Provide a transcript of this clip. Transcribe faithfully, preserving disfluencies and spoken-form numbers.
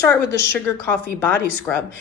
Start with the Sugar Coffee Body Scrub.